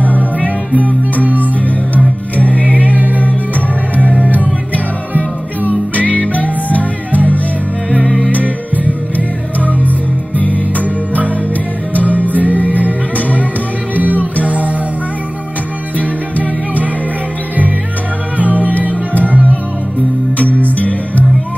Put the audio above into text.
End of the road. The end of the road. I know I gotta let go, baby. You belong to me. I belong to you. I don't know what I'm gonna do. I don't know what I'm gonna do, 'cause I know I come to the end of the road, end of the road.